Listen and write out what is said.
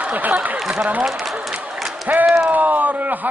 그 사람은 헤어를.